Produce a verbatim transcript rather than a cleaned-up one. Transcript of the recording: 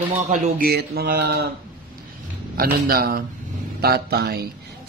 Mga kalugit, mga ano na, tatay.